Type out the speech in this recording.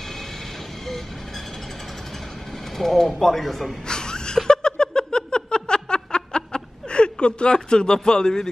O, pali ga sad. Ko traktor da pali, vidi.